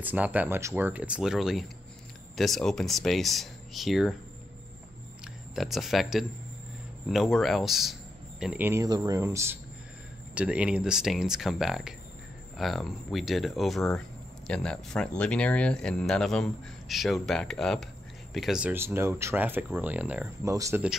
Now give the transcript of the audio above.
It's not that much work. It's literally this open space here that's affected. Nowhere else in any of the rooms did any of the stains come back. We did over in that front living area, and none of them showed back up because there's no traffic really in there. Most of the